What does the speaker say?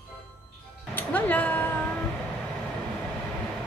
Voilà.